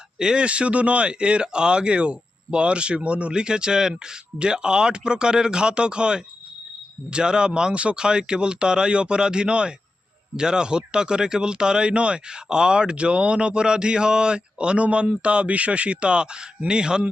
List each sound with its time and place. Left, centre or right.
0.2 s speech: centre